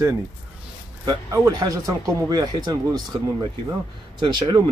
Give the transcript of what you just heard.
ثاني. فاول حاجة تنقوموا بها حيت نبغيو نستخدموا الماكينة، تنشعلوا.